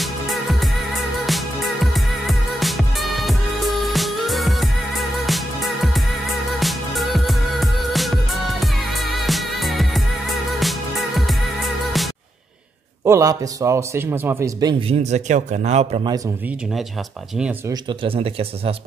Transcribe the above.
Olá pessoal, sejam mais uma vez bem-vindos aqui ao canal para mais um vídeo, né, de raspadinhas. Hoje estou trazendo aqui essas raspadinhas.